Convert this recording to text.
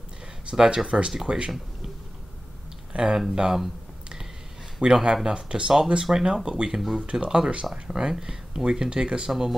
So that's your first equation. And we don't have enough to solve this right now, but we can move to the other side, right? We can take a sum of